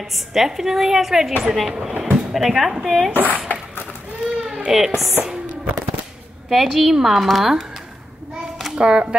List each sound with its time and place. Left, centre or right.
0.1 s a woman's voice: centre
3.2 s speech: right
4.4 s baby cry: centre
6.5 s a woman's voice: centre
8.7 s speech: centre